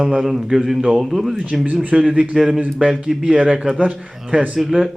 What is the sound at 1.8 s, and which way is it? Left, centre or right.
A man's voice, right.